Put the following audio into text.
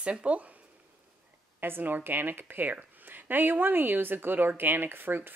Simple as an organic pear. Now you want to use a good organic fruit.